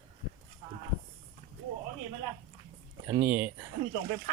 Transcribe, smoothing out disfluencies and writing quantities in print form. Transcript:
โอ้เอานี่มาละ อันนี้ อันนี้ต้องไป